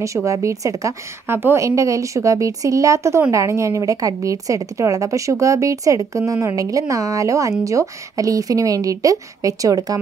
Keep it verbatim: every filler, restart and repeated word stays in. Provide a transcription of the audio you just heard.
Sugar beads എടുക്കാം. അപ്പോൾ എന്റെ കയ്യിൽ ഷുഗർ ബീഡ്സ് ഇല്ലാത്തത് കൊണ്ടാണ് ഞാനിവിടെ കട്ട് ബീഡ്സ് എടുത്തിട്ടുള്ളത്. അപ്പോൾ ഷുഗർ ബീഡ്സ് എടുക്കുന്നുണ്ടെങ്കിൽ നാലോ അഞ്ചോ ലീഫിന് വേണ്ടിയിട്ട് വെച്ച് കൊടുക്കാം.